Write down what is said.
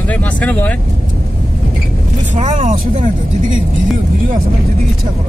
মাঝখানে বয়। তুমি সরানো অসুবিধা নেই তো, যেদিকে ভিডিও আসবে যেদিকে ইচ্ছা করো।